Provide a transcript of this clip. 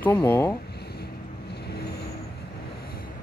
Como.